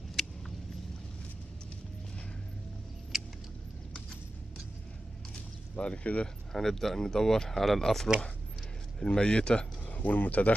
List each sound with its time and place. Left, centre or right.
0.2 s a sound: centre
3.1 s vehicle: centre
5.8 s speech: left
6.2 s speech: centre
9.0 s speech: left
9.8 s speech: left